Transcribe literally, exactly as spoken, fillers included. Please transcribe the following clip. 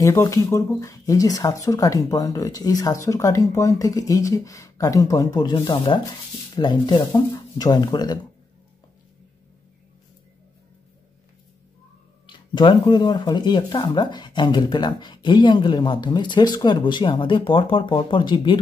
এরপর কী করব, এই যে সাতশোর কাটিং পয়েন্ট রয়েছে, এই সাতশোর কাটিং পয়েন্ট থেকে এই যে কাটিং পয়েন্ট পর্যন্ত আমরা লাইনটা এরকম জয়েন করে দেব। জয়েন করে দেওয়ার ফলে এই একটা আমরা অ্যাঙ্গেল পেলাম। এই অ্যাঙ্গেলের মাধ্যমে সেট স্কোয়ার বসিয়ে আমাদের পরপর পরপর যে বেড।